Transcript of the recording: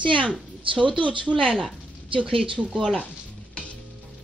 这样稠度出来了，就可以出锅了。